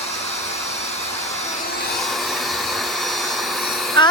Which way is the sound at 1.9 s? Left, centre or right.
Centre.